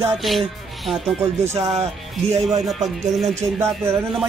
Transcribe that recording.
Dati, tungkol doon sa DIY na pag ano ng chain buffer. Ano naman